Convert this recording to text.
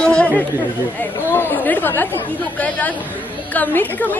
Unit बघा किती लोक आहेत आज, कमीत कमी.